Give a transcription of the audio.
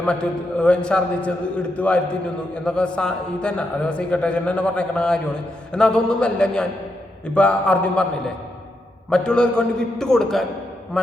മറ്റു ഛർദ്ദിച്ചത് എടുത്ത് വാരി തിന്നുന്നു എന്നൊക്കെ ഈ തന്നെ അഥവാ സീക്രട്ട് ഏജന്റ് തന്നെ പറഞ്ഞേക്കണ കാര്യമാണ്. എന്നാൽ അതൊന്നുമല്ല ഞാൻ ഇപ്പം അർജുൻ പറഞ്ഞില്ലേ, മറ്റുള്ളവർക്ക് വേണ്ടി വിട്ടുകൊടുക്കാൻ.